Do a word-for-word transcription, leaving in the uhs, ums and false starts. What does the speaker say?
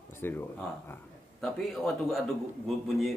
Pasti dulu. Ah. Tapi waktu ada bunyi.